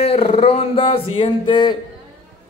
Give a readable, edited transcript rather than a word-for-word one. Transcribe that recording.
Ronda, siguiente.